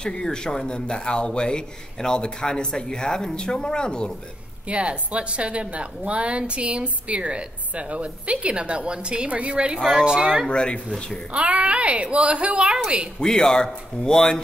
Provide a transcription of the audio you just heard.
Sure you're showing them the OWLway and all the kindness that you have, and show them around a little bit. Yes, let's show them that one team spirit. So, and thinking of that one team, are you ready for our cheer? I'm ready for the cheer. All right. Well, who are we? We are one